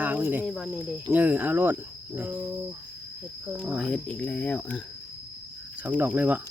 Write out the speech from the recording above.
าวนี่เด้ นี่บ่นี่เด้ เออ เอาโลด โอ้ เห็ดเผิ้ง อ๋อ เห็ดอีกแล้ว อ่ะ สองดอกเลยบ่